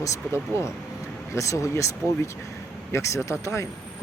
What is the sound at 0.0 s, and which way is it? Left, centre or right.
Speech, left.